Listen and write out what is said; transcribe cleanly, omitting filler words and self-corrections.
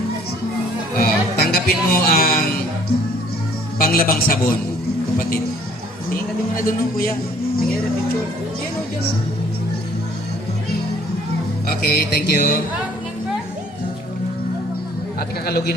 Tanggapin mo ang panglabang sabon, kapatid. Tingin ka din muna doon, oh, kuya. Tingin ka picture. Diyan, oh, diyan, oh. Okay, thank you. Ate, kakalugin.